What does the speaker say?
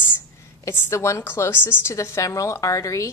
It's the one closest to the femoral artery.